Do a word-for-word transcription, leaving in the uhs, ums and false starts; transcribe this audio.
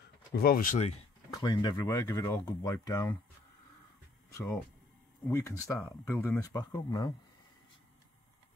We've obviously cleaned everywhere, give it all a good wipe down. So we can start building this back up now.